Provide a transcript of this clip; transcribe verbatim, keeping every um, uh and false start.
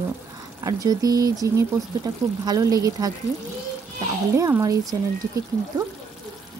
আর যদি ঝিঙে পোস্তটা খুব ভালো লেগে থাকে তাহলে আমার এই চ্যানেলটিকে কিন্তু।